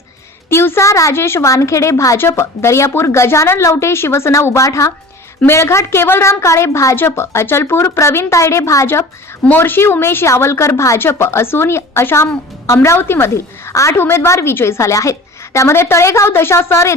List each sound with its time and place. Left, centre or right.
0.5 s a woman's voice: left